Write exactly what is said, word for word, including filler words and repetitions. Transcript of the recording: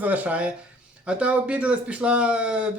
Залишає. А та обідалась, пішла.